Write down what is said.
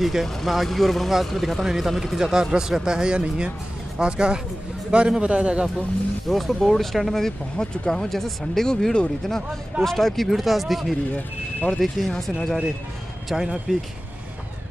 ठीक है, मैं आगे की ओर बढ़ूंगा। आज मैं दिखाता हूँ नैनीताल में कितनी ज़्यादा रश रहता है या नहीं है, आज का बारे में बताया जाएगा आपको। दोस्तों बोर्ड स्टैंड में भी पहुंच चुका हूं। जैसे संडे को भीड़ हो रही थी ना, उस टाइप की भीड़ तो आज दिख नहीं रही है। और देखिए यहाँ से नज़ारे, चाइना पीक।